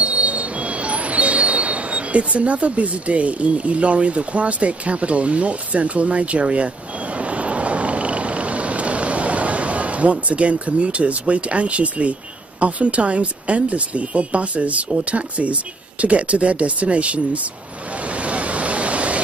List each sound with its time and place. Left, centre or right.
0.0 s speech: right
6.4 s a sound: right
10.2 s speech: right
17.9 s waves: right